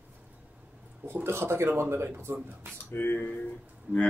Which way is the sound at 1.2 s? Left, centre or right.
Right.